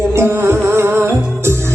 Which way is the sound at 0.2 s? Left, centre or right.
Right.